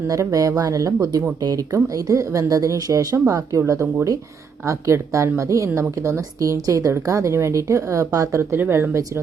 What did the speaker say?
അന്നേരം വേവാനെല്ലാം ബുദ്ധിമുട്ടായിരിക്കും. ഇത് വെന്തതിന് ശേഷം ബാക്കിയുള്ളതും കൂടി ആക്കിയെടുത്താൽ മതി. ഇനി നമുക്കിതൊന്ന് സ്റ്റീം ചെയ്തെടുക്കാം. അതിന് വേണ്ടിയിട്ട് പാത്രത്തിൽ വെള്ളം വെച്ചിട്ട്.